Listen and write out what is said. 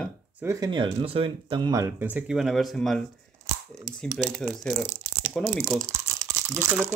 Se ve genial, no se ven tan mal. Pensé que iban a verse mal el simple hecho de ser económicos. Y esto lo